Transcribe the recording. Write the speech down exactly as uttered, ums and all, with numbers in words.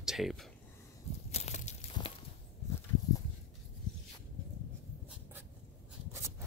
Tape.